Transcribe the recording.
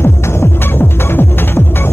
(no speech)